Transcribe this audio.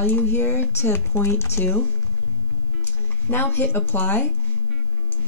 Here to 0.2. Now hit apply.